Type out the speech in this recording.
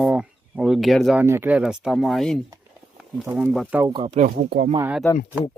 હવે ઘેર જવા નીકળ્યા, રસ્તામાં આવીને હું તમને બતાવું કે આપણે હું કોમાં આવ્યા હતા ને હું.